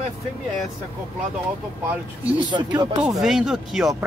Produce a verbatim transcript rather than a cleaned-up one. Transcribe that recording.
F M S acoplado ao autopilot. Isso que eu tô vendo aqui, ó.